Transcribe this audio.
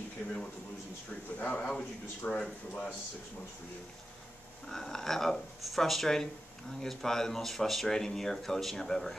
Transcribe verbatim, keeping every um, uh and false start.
You came in with a losing streak, but how, how would you describe the last six months for you? Uh, frustrating. I think it's probably the most frustrating year of coaching I've ever